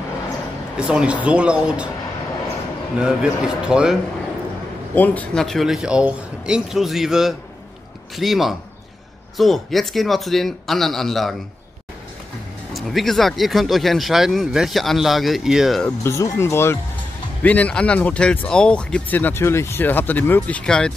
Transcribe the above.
Ist auch nicht so laut. Ne, wirklich toll. Und natürlich auch inklusive Klima. So, jetzt gehen wir zu den anderen Anlagen. Wie gesagt, ihr könnt euch entscheiden, welche Anlage ihr besuchen wollt. Wie in den anderen Hotels auch, gibt's hier natürlich, habt ihr die Möglichkeit,